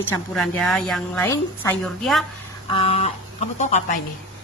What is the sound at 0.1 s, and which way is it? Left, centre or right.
A woman's voice, centre.